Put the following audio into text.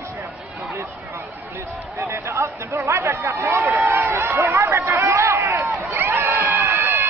The little linebacker got pulled over there. Little linebacker got pulled out.